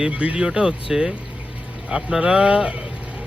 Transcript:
এই ভিডিওটা হচ্ছে আপনারা।